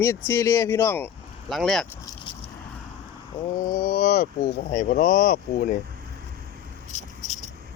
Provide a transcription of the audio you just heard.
มีดซีเรียพี่น้องหลังแรก โอ้ย ปูบ่ให้บ่เนาะปูนี่